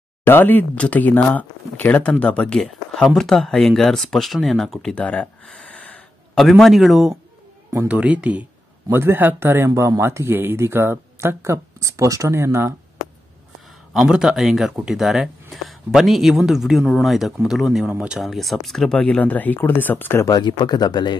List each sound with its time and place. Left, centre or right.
0.2 s speech: left; by 4.9 s centre
4.9 s a sound: centre
6.3 s speech: centre
7.9 s speech: centre
8.9 s speech: right
14.0 s speech: centre
18.9 s speech: centre; by 20.2 s left
20.2 s speech: left